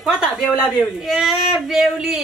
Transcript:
कता बेहुला बेहुली? ए बेहुली।